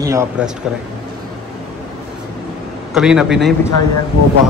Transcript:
आप रेस्ट करें। कलीन अभी नहीं बिछाई है, वो बाहर।